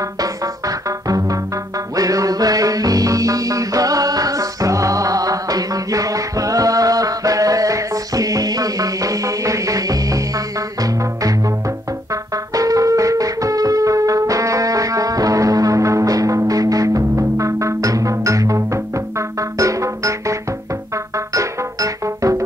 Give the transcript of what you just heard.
Will they leave a scar in your perfect skin?